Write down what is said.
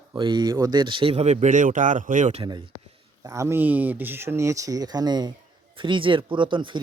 ওই ওদের সেইভাবে বেড়ে ওঠা আর হয়ে ওঠে নাই। আমি ডিসিশন নিয়েছি এখানে ফ্রিজের পুরাতন।